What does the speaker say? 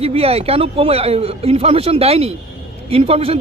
CBI কেন information দেয়নি? Information.